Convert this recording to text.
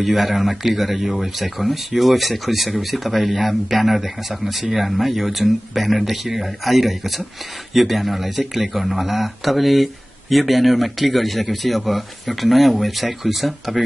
URL मा click गरेर यो website खोल्नुहोस्। यो website खोलिसकेपछि तपाईले यहाँ ब्यानर देख्न सक्नुहुन्छ। सिरानमा यो जुन ब्यानर देखि आइरहेको छ यो ब्यानरलाई चाहिँ क्लिक गर्नुहोला। तपाईले यो ब्यानरमा क्लिक गरिसकेपछि अब एउटा नयाँ वेबसाइट खुल्छ। तपाई।